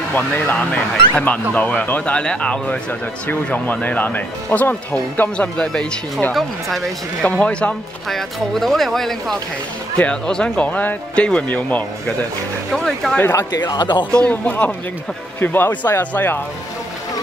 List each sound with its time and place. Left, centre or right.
0.1 s speech: left
7.2 s speech: centre
8.1 s speech: centre
12.7 s speech: centre
13.3 s speech: left
13.6 s speech: left
14.1 s speech: centre